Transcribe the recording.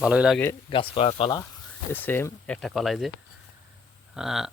ভালোই লাগে গাছ পাকা কলা, সেম একটা কলাই যে।